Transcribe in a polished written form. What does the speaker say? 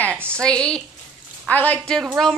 See? I like to roam.